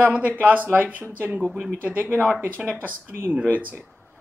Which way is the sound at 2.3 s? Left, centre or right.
Right.